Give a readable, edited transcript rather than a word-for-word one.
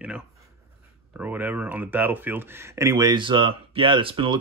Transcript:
You know, or whatever on the battlefield. Anyways, yeah, that's been a look.